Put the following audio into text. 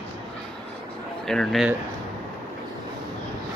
Internet.